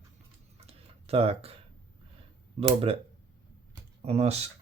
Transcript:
Так. Добре. У нас.